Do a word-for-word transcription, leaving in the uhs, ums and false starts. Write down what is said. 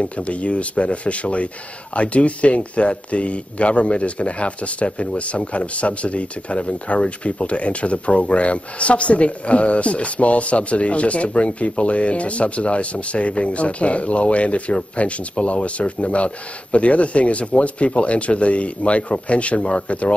Can be used beneficially. I do think that the government is going to have to step in with some kind of subsidy to kind of encourage people to enter the program. Subsidy? Uh, a small subsidy just to bring people in, to subsidize some savings okay. at the low end if your pension's below a certain amount. But the other thing is, if once people enter the micro pension market, they're